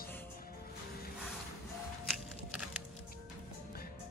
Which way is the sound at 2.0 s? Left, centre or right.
Centre.